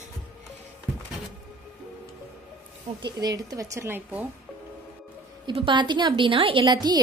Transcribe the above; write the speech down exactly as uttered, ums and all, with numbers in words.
Okay, இதை எடுத்து வச்சிடலாம். இப்போ இப்போ பார்த்தீங்க அப்படின்னா எல்லாத்தையும்.